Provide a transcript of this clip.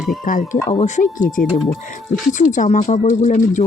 কালকে অবশ্যই কেচে দেবো। কিছু জামা কাপড়গুলো আমি।